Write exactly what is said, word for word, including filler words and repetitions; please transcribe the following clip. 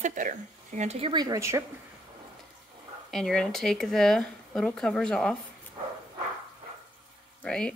Fit better. You're gonna take your Breathe Right strip and you're gonna take the little covers off, right?